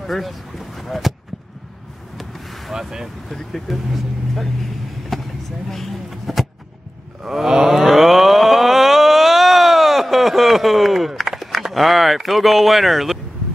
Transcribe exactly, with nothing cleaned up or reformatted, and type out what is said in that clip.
First. All right. Well, that's in. Have you kicked it? Oh. All right, field goal winner.